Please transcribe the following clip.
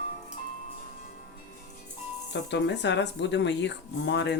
Тобто ми зараз будемо їх маринувати.